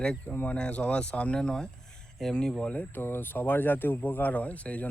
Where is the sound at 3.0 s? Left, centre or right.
Left.